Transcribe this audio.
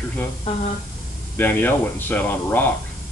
Or so. Uh-huh. Danielle went and sat on a rock.